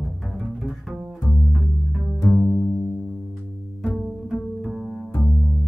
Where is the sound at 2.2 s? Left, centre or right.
Left.